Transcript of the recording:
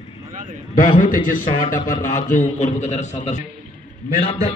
बहुत अच्छे शॉट पर राजू मुर्मू की तरफ सदस्य man of the.